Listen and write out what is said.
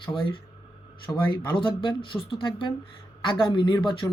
সবাই সবাই ভালো থাকবেন, সুস্থ থাকবেন। আগামী নির্বাচন।